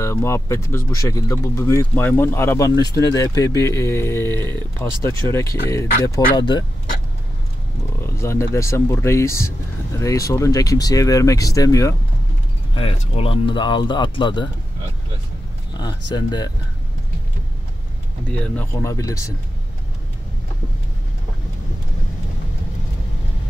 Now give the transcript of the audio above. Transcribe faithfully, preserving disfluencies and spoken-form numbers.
Muhabbetimiz bu şekilde. Bu büyük maymun arabanın üstüne de epey bir e, pasta çörek e, depoladı. Bu, zannedersem bu reis. Reis olunca kimseye vermek istemiyor. Evet, olanını da aldı, atladı. Atlasın. Ah, sen de diğerine konabilirsin.